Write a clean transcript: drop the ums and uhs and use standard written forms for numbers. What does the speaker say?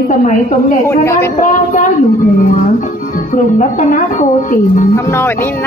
สมัยสมเด็จพระนั่งเกล้าเจ้าอยู่หัว กรุงรัตนโกสินทร์ ทำนองแบบนี้